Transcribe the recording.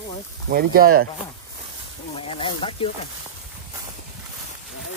Mẹ đi chơi rồi. Mẹ nó bắt trước rồi.